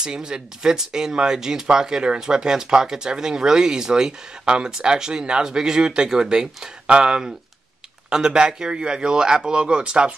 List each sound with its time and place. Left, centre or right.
0.0 s speech: centre